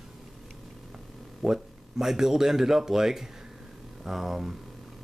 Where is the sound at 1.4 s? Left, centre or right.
Centre.